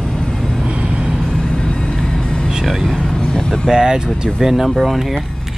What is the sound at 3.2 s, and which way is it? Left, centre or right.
Vehicle, left.